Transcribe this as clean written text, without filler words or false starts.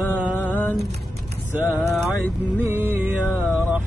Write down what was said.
ساعدني يا.